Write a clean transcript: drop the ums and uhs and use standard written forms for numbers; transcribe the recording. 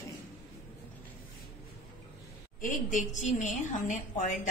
एक देगची में हमने ऑयल।